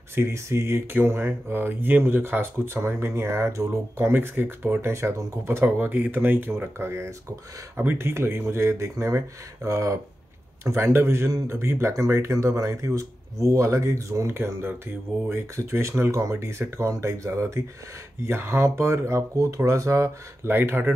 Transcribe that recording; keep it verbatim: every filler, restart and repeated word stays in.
Series थी, ये क्यों है, ये मुझे खास कुछ समझ में नहीं आया। जो लोग कॉमिक्स के एक्सपर्ट हैं शायद उनको पता होगा कि इतना ही क्यों रखा गया है इसको। अभी ठीक लगी मुझे देखने में। वांडा विजन अभी black and white के अंदर बनाई थी, उस वो अलग एक जोन के अंदर थी, वो एक situational comedy sitcom type ज़्यादा थी। यहाँ पर आपको थोड़ा सा लाइट हार्टेड।